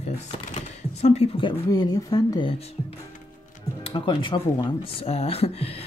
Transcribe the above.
Because some people get really offended. I got in trouble once.